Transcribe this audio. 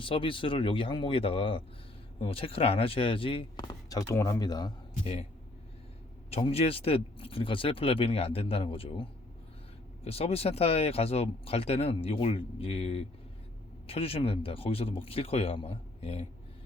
서비스를 여기 항목에다가 체크를 안 하셔야지 작동을 합니다. 예. 정지했을 때 그러니까 self leveling이 안 된다는 거죠. 서비스 센터에 가서 갈 때는 이걸 켜주시면 됩니다. 거기서도 뭐 킬 거예요, 아마. 예.